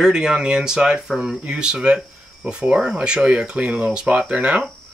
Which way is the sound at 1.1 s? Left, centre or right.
Centre.